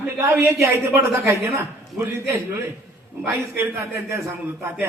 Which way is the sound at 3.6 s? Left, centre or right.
Right.